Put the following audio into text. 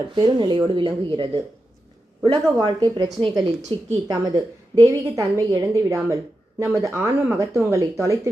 பெருநிலையோடு விளங்குகிறது. உலக வாழ்க்கை பிரச்சனைகளில் சிக்கி தமது தெய்வீக தன்மை இழந்து விடாமல் நமது ஆன்ம மகத்துவங்களை தொலைத்து.